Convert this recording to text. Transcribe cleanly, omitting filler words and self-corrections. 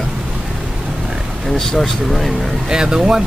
And it starts to rain, man. Yeah, the one